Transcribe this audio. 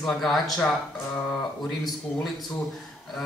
Izlagača u Rimsku ulicu.